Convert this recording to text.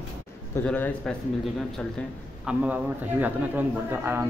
तो चलो गाइस पैसे मिल चुके हैं, अब चलते हैं। अम्मा बाबा मैं कहीं भी जाता हूँ ना तुरंत बोलता आराम।